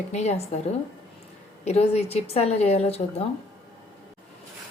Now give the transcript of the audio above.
చట్నీ చేస్తారు. ఈరోజు ఈ చిప్స్ ఎలా చేయాలో చూద్దాం.